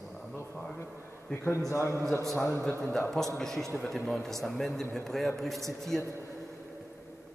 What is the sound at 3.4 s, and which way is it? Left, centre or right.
A man's voice, centre.